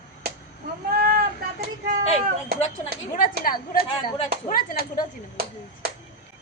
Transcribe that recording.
মামা তাড়াতাড়ি খাও। এই তুমি ঘোরাচ্ছ নাকি? ঘোরাচ্ছি না, ঘোরাচ্ছি না, ঘোরাচ্ছ। ঘোরাচ্ছি না, ঘোরাচ্ছি না।